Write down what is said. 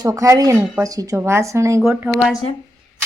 ખાવીએ ને પછી જો વાસણ ગોઠવવા છે.